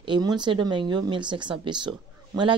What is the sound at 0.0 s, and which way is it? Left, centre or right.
Speech, centre.